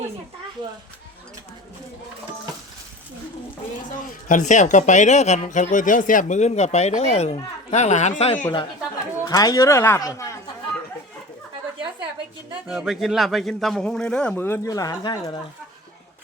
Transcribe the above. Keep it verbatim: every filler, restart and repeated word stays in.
คันแซ่บก็ไปเด้อคันคันก๋วยเตี๋ยวแซ่บมื้ออื่นก็ไปเด้อทางละหารไส้พุ่นละ ขายอยู่เด้อลาบ ไปก๋วยเตี๋ยวแซ่บไปกินได้ เออไปกินลาบไปกินตำบักหุ่งเด้อมื้ออื่นอยู่ละหารไส้ก็ได้